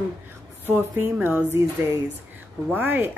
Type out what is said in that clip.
For females these days. Why?